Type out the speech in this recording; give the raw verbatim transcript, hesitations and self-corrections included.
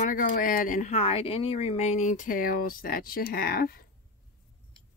Want to go ahead and hide any remaining tails that you have.